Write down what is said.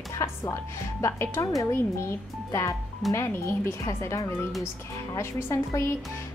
Card slot, but I don't really need that many because I don't really use cash recently.